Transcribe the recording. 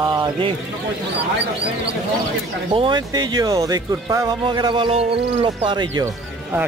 Allí. Un momentillo, disculpad, vamos a grabar los parillos.